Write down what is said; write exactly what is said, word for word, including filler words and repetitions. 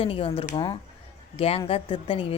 திருத்தணிக்கு வந்திருக்கோம். கேங்காக திருத்தணிக்கு.